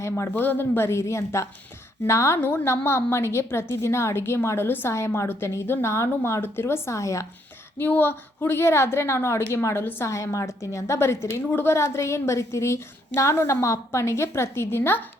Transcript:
ಮಾಡ್ಬೋದು, ಅದನ್ನು ಬರೀರಿ ಅಂತ. ನಾನು ನಮ್ಮ ಅಮ್ಮನಿಗೆ ಪ್ರತಿದಿನ ಅಡುಗೆ ಮಾಡಲು ಸಹಾಯ ಮಾಡುತ್ತೇನೆ. ಇದು ನಾನು ಮಾಡುತ್ತಿರುವ ಸಹಾಯ. ನೀವು ಹುಡುಗಿಯರಾದರೆ ನಾನು ಅಡುಗೆ ಮಾಡಲು ಸಹಾಯ ಮಾಡ್ತೀನಿ ಅಂತ ಬರಿತೀರಿ. ಇನ್ನು ಹುಡುಗರಾದರೆ ಏನು ಬರಿತೀರಿ? ನಾನು ನಮ್ಮ ಅಪ್ಪನಿಗೆ ಪ್ರತಿದಿನ.